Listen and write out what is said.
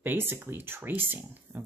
basically tracing.